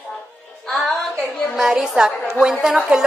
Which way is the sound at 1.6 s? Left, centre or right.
Centre.